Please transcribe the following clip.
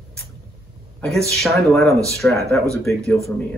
I guess, shined a light on the Strat. That was a big deal for me.